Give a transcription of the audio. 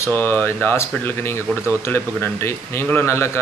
So இந்த ஹாஸ்பிட்டலுக்கு நீங்கள் கொடுத்த ஒத்துழைப்புக்கு நன்றி. நீங்களும் நல்ல.